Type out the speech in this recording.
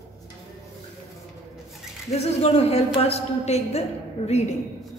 This is going to help us to take the reading.